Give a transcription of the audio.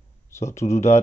So to do that,